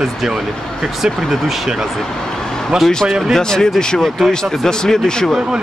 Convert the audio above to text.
Сделали, как все предыдущие разы. Ваше То есть до следующего.